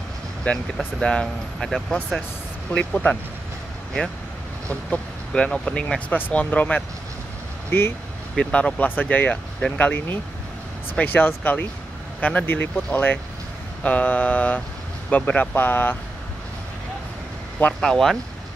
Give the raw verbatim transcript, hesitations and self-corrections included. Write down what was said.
Dan kita sedang ada proses peliputan ya untuk grand opening Maxpress Laundromat di Bintaro Plaza Jaya. Dan kali ini spesial sekali karena diliput oleh uh, beberapa wartawan.